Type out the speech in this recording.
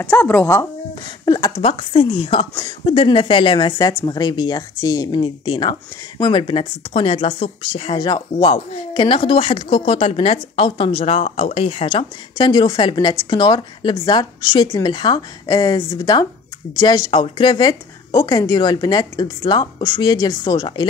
اعتبروها من الاطباق الصينية ودرنا فيها لمسات مغربية أختي من يدينا. المهم البنات صدقوني هاد la soupe شي حاجة واو. كناخذوا واحد الكوكوطه البنات أو طنجره أو اي حاجة، تنديروا فيها البنات كنور، البزار، شوية الملحة، الزبدة، الدجاج أو الكروفيت، وكنديروا البنات البصله وشوية ديال الصوجه. الا.